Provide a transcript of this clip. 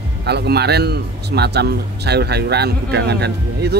Kalau kemarin semacam sayur-sayuran, gudangan dan sebagainya, itu.